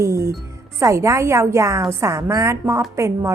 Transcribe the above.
ใส่ได้ยาวๆ สามารถมอบเป็นม